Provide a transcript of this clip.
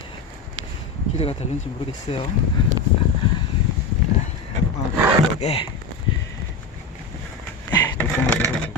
기대가 될는지 모르겠어요. 쪽에 뚜껑을 열어주고.